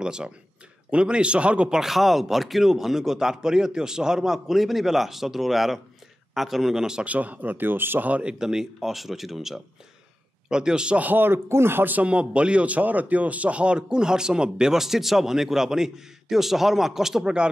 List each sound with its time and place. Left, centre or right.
0.0 s speech: centre
1.8 s speech: centre
7.1 s speech: right
8.1 s speech: right
8.4 s speech: centre
11.0 s speech: right
11.4 s speech: right
12.0 s speech: right